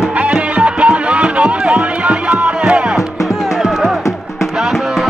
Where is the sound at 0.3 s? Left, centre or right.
Right.